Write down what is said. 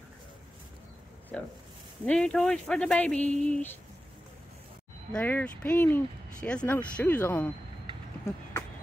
So, new toys for the babies. There's Penny. She has no shoes on.